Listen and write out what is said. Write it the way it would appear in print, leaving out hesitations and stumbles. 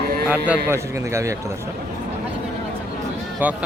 8 দাঁত বয়সের কিন্তু গাভী একটা দর্শক। বকনা।